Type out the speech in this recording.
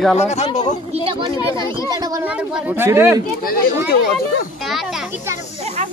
सिडी।